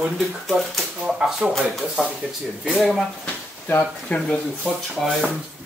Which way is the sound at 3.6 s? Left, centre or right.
Left.